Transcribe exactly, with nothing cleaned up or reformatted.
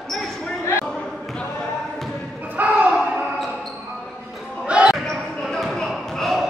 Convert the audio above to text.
没吹。我操！